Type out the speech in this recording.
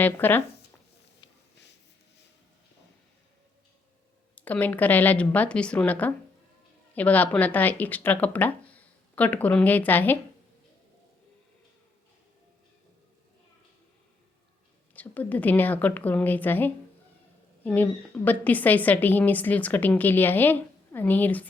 करा, कमेंट करायला अजिबात विसरू नका. हे बघा, आपण आता एक्स्ट्रा कपडा कट करून घ्यायचा आहे. अशा पद्धतीने हा कट करून घ्यायचा आहे. मी 32 साईजसाठी ही मी स्लीव्ज कटिंग केली आहे आणि ही.